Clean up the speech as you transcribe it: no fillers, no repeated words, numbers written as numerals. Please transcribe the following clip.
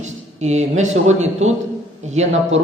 І ми сьогодні тут є на порозі.